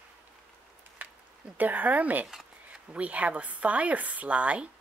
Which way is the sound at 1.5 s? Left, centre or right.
Right.